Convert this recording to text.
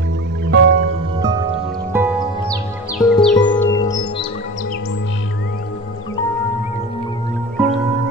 (no speech)